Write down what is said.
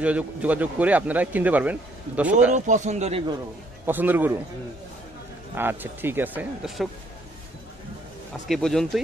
যোগাযোগ করে আপনারা কিনতে পারবেন। দর্শক, গরু পছন্দের গরু, পছন্দের গরু। আচ্ছা ঠিক আছে দর্শক, আজকে পর্যন্তই।